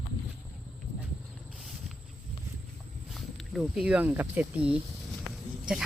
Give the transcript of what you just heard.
ดูพี่เอื้องกับเศรษฐี จะท